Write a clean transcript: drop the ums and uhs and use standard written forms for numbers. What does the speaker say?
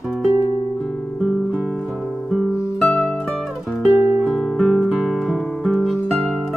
(no speech)